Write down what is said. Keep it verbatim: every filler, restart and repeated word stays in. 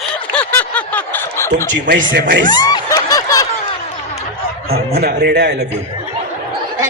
तुमची म्हैस आहे म्हैस. हा, म्हणा, रेड्या, I love you.